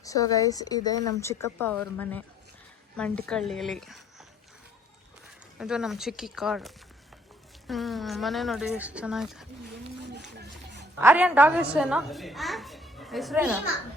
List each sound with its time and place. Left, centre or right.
0.0 s a child's voice: centre
5.5 s a child's voice: centre
10.0 s a sound: right
10.3 s children playing: right
11.0 s a child's voice: centre